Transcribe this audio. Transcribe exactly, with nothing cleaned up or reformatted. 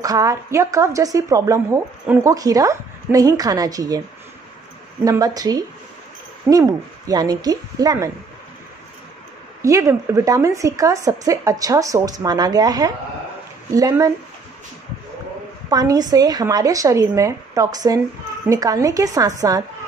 बुखार या कफ जैसी प्रॉब्लम हो उनको खीरा नहीं खाना चाहिए। नंबर थ्री, नींबू यानी कि लेमन। ये विटामिन सी का सबसे अच्छा सोर्स माना गया है। लेमन पानी से हमारे शरीर में टॉक्सिन निकालने के साथ साथ।